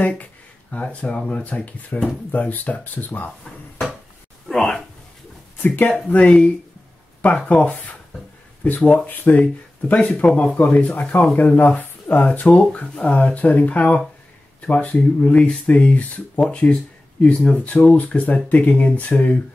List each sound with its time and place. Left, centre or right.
0.0 s speech: left
4.5 s a sound: centre
6.0 s speech: left